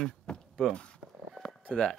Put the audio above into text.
Boom, to that.